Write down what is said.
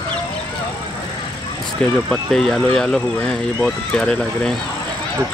इसके जो पत्ते येलो येलो हुए हैं ये बहुत प्यारे लग रहे हैं।